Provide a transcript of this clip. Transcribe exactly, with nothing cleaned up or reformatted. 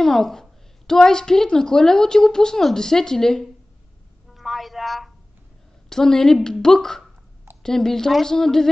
Малко. Това е Spirit на кой левел ти го пусна? На десети ли? Май да. Това не е ли бък? Те не би ли трябвало да са на.